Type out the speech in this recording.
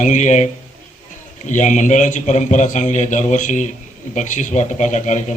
चांगली आहे, या मंडळाची परंपरा चांगली आहे. दरवर्षी बक्षीस वाटपाचा कार्यक्रम.